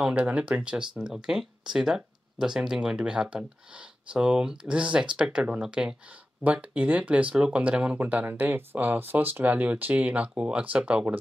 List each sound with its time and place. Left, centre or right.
0.0 s speech: centre